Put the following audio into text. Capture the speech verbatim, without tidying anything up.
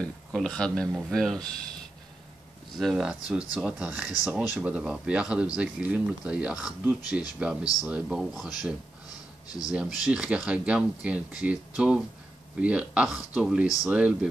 כל אחד מהם עובר, זה צורת החיסרון שבדבר. ביחד עם זה גילינו את האחדות שיש בעם ישראל, ברוך השם. שזה ימשיך ככה גם כן, כשיהיה טוב ויהיה אך טוב לישראל.